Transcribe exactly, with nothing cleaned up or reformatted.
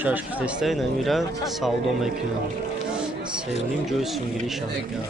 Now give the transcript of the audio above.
Шаш гуфтеста, инамира савдо мекунам. Сеюним ҷои сунгириша мега.